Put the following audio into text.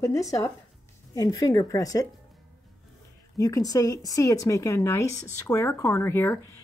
Open this up and finger press it. You can see it's making a nice square corner here.